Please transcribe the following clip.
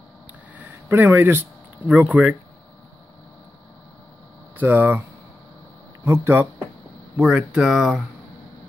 But anyway, just real quick, it's hooked up. We're at